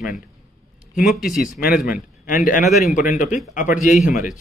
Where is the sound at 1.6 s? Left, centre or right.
Left.